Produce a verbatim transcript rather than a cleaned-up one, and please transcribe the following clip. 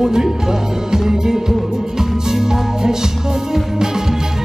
오늘 밤 내게 오지 못하시거든.